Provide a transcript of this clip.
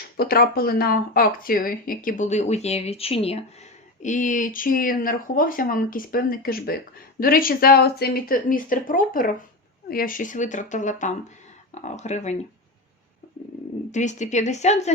Потрапили на акцію, які були у Єві, чи ні. І чи нарахувався вам якийсь певний кешбек. До речі, за оцей Містер Пропер я щось витратила там гривень 250 за.